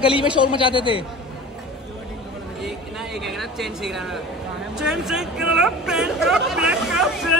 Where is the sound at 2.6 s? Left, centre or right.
Centre.